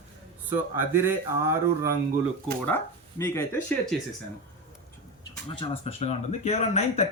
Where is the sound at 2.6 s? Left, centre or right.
Centre.